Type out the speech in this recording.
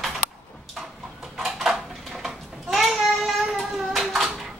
No, no, no, no, no, no.